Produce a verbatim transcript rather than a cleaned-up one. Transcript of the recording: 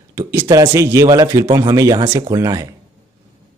तो इस तरह से ये वाला फ्यूल पंप हमें यहाँ से खोलना है।